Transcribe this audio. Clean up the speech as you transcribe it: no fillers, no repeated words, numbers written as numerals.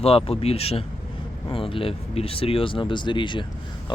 Два побільше, ну, для більш серйозного бездоріжжя.